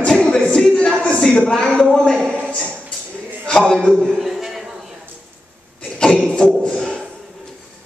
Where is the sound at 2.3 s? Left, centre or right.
Left.